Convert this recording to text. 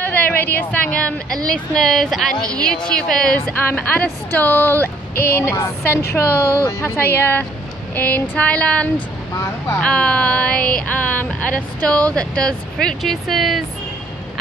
Hello there, Radio Sangam listeners and YouTubers. I'm at a stall in central Pattaya in Thailand. I am at a stall that does fruit juices.